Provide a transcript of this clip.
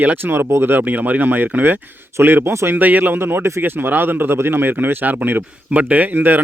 Election வரப்போகுது அப்படிங்கிற மாதிரி நம்ம ஏற்கனவே சொல்லியிருப்போம். ஸோ இந்த இயரில் வந்து நோட்டிஃபிகேஷன் வராதுன்றதை பற்றி நம்ம ஏற்கனவே ஷேர் பண்ணியிருப்போம். பட் இந்த